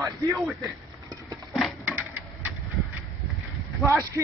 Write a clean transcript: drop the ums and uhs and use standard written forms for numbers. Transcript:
Deal with it. Clash.